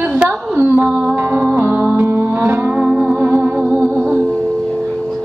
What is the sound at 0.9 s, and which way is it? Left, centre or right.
Music, centre.